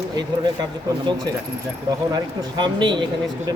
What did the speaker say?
এই ধরনের কার্যক্রম চলছে, তখন আরেকটু সামনেই এখানে স্টুডেন্ট।